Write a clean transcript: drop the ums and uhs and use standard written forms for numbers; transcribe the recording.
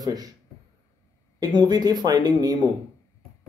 Fish. एक movie थी finding नीमो।